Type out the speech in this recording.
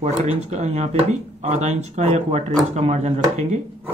Quarter inch का, यहाँ पे भी आधा इंच का या क्वार्टर इंच का मार्जिन रखेंगे।